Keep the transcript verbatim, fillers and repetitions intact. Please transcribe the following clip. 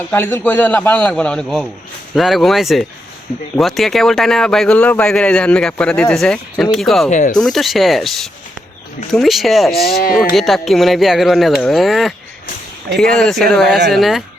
কালিজন কই না বানান লাগবে না, অনেক ঘুমাবো। যারা ঘুমাইছে ঘর থেকে কেবল টাইনা বাই করলো, বাই করে যখন মেকআপ করে দিতেছে। এখন কি কও? শেষ। তুমি তো শেষ, তুমি শেষ। ও গেট আপ কি মনে হয় বিয়া করবার নিয়ে যাবে, হ্যাঁ? ঠিক আছে, ছোট ভাই আছে না।